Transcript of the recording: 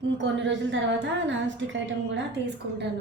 ఇంకొన్ని రోజుల తర్వాత non stick item కూడా తీసుకుంటాను.